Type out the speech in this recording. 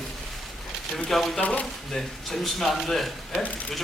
재밌게 하고 있다고? 네. 재밌으면 안 돼. 예? 요즘.